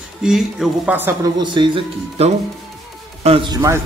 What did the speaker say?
E eu vou passar para vocês aqui. Então, antes de mais